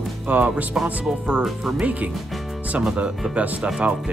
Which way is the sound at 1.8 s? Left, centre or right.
Right.